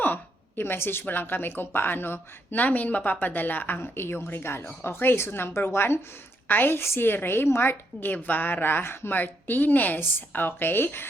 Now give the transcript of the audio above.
I-message mo lang kami kung paano namin mapapadala ang iyong regalo. Okay, so number 1 ay si Raymart Guevara Martinez. Okay?